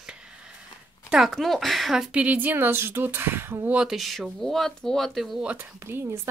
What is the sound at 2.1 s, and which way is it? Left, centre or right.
Speech, centre.